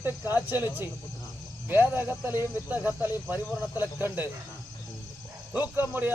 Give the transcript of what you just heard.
காய்ச்சலிச்சு வேதகத்திலையும் வித்தகத்திலையும் பரிபூர்ணத்துல கண்டு தூக்க முடியாத.